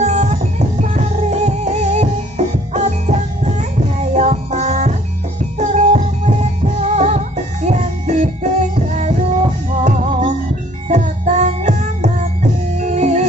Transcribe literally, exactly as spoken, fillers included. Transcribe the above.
Ning pari aja nganyayok Mas karo wedok yen ditinggal lunga setengah mati.